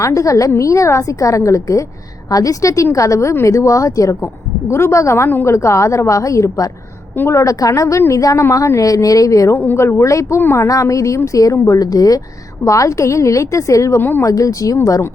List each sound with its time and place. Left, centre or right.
0.0 s a woman's voice: left
4.7 s a woman's voice: left
9.7 s a woman's voice: left
12.6 s a woman's voice: left